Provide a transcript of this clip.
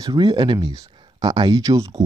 His real enemies are Ahidjo's.